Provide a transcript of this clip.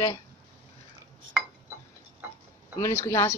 मैंने इसको यहाँ से।